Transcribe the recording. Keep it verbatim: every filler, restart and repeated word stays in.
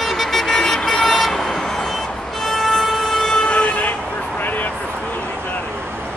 Friday night, first Friday after school, he's out of here.